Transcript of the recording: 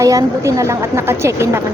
Ayan, buti na lang at naka-check-in na kami.